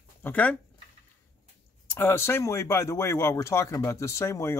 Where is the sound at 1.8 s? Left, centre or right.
Centre.